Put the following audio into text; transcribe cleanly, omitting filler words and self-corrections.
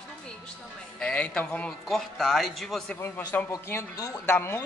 Domingos também. É, então vamos cortar e de você vamos mostrar um pouquinho da